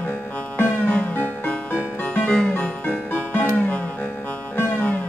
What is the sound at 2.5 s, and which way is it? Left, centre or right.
Music, left.